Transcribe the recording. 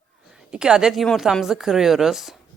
2 adet yumurtamızı kırıyoruz.